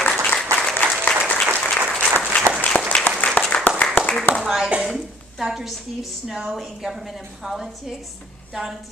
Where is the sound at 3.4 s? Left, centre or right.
Left.